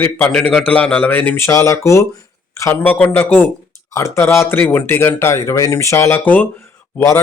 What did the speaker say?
12:40, హన్మకొండకు అర్ధరాత్రి 1:20,